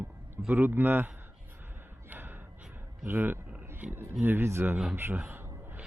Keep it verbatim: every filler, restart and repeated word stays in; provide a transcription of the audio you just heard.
Brudne, że nie widzę dobrze.